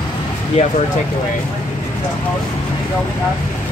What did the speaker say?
Yeah, for takeaway.